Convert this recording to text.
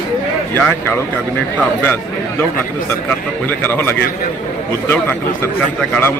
या शॅडो कॅबिनेटचा अभ्यास उद्धव ठाकरे सरकारचा पहिले करावा लागेल. उद्धव ठाकरे सरकारच्या काळामध्ये.